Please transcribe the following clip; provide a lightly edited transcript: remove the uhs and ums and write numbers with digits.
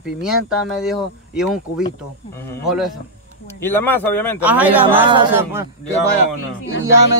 Pimienta, me dijo, y un cubito. Solo eso. Y la masa, obviamente. Ajá, y la masa, pues, que vaya. Y ya me